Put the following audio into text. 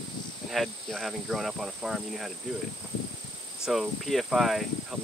And had, you know, having grown up on a farm, he knew how to do it. So PFI helped